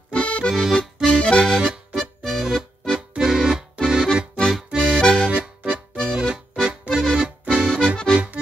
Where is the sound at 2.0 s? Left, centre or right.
Centre.